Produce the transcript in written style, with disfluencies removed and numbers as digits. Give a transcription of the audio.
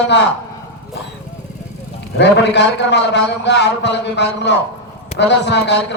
రేపటి కార్యక్రమాల భాగంగా ఆరుపల్ల విభాగంలో ప్రదర్శన కార్యక్రమం.